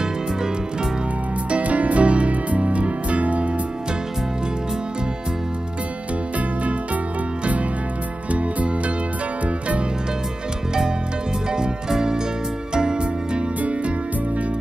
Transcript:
(no speech)